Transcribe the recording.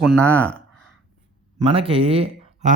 మనకి.